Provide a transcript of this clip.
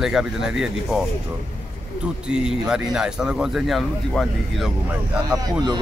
Le capitanerie di porto, tutti i marinai stanno consegnando tutti quanti i documenti, appunto.